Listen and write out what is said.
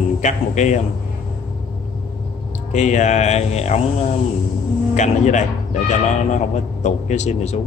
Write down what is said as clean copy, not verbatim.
Cắt một cái ống canh ở dưới đây để cho nó không có tuột cái sin này xuống.